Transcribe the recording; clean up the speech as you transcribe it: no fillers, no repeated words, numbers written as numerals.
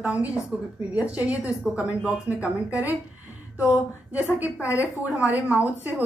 बताऊंगी। जिसको भी PDF चाहिए तो इसको कमेंट बॉक्स में कमेंट करें। तो जैसा कि पहले फूड हमारे माउथ से।